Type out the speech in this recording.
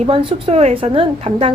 이번 숙소에서는 담당.